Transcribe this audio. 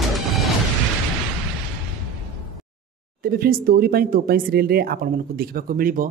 ତେବେ ଫ୍ରେଣ୍ଡସ୍, ତୋରି ପାଇଁ ତୋ ପାଇଁ ସିରିଏଲରେ ଆପଣମାନଙ୍କୁ ଦେଖିବାକୁ ମିଳିବ।